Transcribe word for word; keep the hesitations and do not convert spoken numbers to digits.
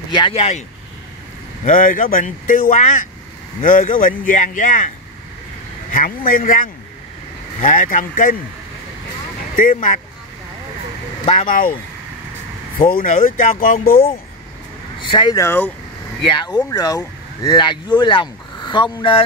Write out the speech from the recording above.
Dạ dày, người có bệnh tiêu hóa, người có bệnh vàng da, hỏng men răng, hệ thần kinh, tim mạch, bà bầu, phụ nữ cho con bú, say rượu và uống rượu là vui lòng không nên.